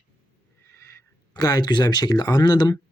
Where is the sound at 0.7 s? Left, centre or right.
Left.